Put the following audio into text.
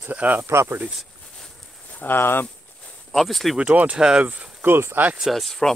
properties. Obviously we don't have Gulf access from